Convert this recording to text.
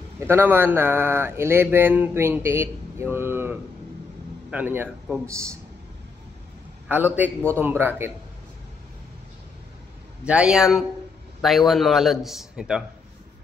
Ito naman, 1128 yung ano niya, cogs. Halotech bottom bracket. Giant Taiwan mga lods. Ito.